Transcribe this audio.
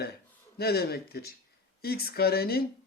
Ne demektir? X karenin.